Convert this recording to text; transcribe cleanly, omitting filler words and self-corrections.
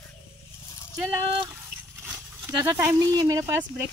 चलो, ज़्यादा टाइम नहीं है मेरे पास ब्रेक।